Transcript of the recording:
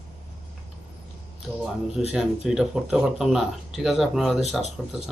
তো আমি বলছি, আমি তো এটা পড়তে পারতাম না। ঠিক আছে, আপনারা যদি চার্জ করতে চান।